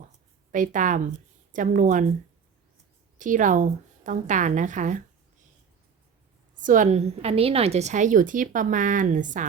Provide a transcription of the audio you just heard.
ไปตามจำนวน ที่เราต้องการนะคะ ส่วนอันนี้หน่อยจะใช้อยู่ที่ประมาณ